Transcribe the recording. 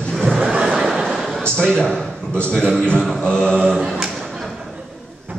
Strejda, to strejda není jméno.